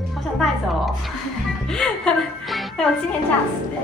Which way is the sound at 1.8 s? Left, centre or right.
Centre.